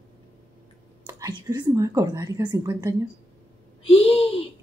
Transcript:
Ay, ¿qué crees que me voy a acordar, hija? 50 años. ¡Ah!